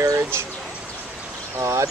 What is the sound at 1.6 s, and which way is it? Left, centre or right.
Speech, right.